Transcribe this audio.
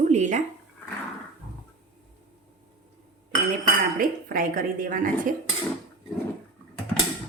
લીલા, એને પણ આપણે ફ્રાય કરી દેવાના છે.